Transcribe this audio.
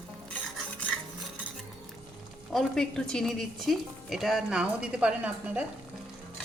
অল্প একটু চিনি দিচ্ছি, এটা নাও দিতে পারেন আপনারা।